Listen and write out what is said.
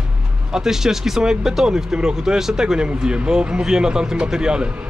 A te ścieżki są jak betony w tym roku, to jeszcze tego nie mówiłem, bo mówiłem na tamtym materiale.